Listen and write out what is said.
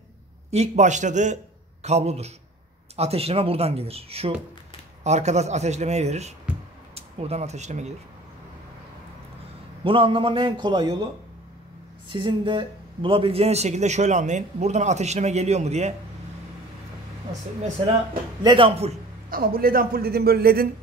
ilk başladığı kablodur. Ateşleme buradan gelir. Şu arkada ateşlemeye verir. Buradan ateşleme gelir. Bunu anlamanın en kolay yolu sizin de bulabileceğiniz şekilde şöyle anlayın. Buradan ateşleme geliyor mu diye. Nasıl? Mesela LED ampul. Ama bu LED ampul dediğim böyle LED'in.